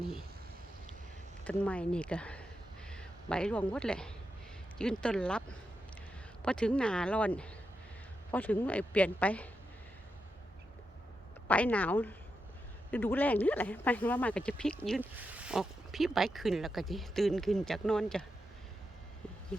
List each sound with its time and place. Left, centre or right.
1.5 s speech: centre
11.4 s speech: centre